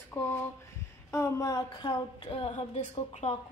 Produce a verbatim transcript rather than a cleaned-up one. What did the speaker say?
को um, count, uh, हमने इसको क्लॉक।